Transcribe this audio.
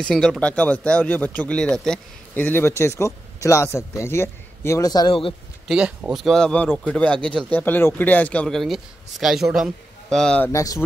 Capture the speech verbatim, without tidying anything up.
Single पटाखा बजता है और ये बच्चों के लिए रहते हैं, इसलिए बच्चे इसको चला सकते हैं, ठीक है। ये वाले सारे हो गए, ठीक है। उसके बाद अब हम रॉकेट पे आगे चलते हैं। पहले रॉकेट आज कवर करेंगे, स्काई शॉट हम नेक्स्ट।